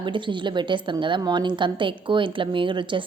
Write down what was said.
పెట్టి ఫ్రిడ్జ్లో పెట్టేస్తాను కదా, మార్నింగ్ అంతా ఎక్కువ ఇట్లా మీగడ వచ్చేస్తుంది.